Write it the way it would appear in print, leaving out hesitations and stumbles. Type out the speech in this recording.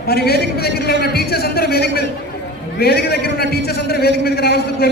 మరి వేదిక దగ్గరలో ఉన్న టీచర్స్ అందరూ వేదిక దగ్గర ఉన్న టీచర్స్ అందరూ వేదిక మీదకి రావాల్సింది.